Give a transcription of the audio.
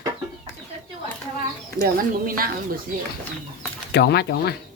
แบบมันบ่มีน้ำมันบ่เสีย จองมาจองมา